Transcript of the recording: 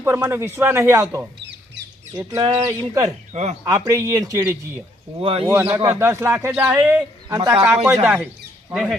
પર મને વિશ્વાસ નહીં આવતો, એટલે એમ કર, આપણે ઈ ચેડે જઈએ. ઉવ્વ, ઈ નકર 10 લાખે જાહે અને તાર કાકોય જાહે.